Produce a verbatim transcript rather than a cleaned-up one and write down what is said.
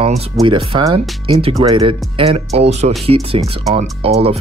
Comes with a fan integrated and also heat sinks on all of